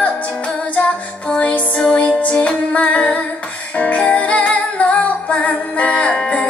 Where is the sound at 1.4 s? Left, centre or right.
Left.